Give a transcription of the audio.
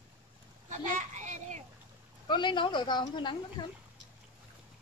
Con lên nón rồi không thôi nắng lắm không?